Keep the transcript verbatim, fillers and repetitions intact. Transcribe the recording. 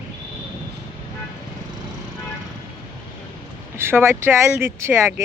সবাই ট্রায়াল দিচ্ছে আগে।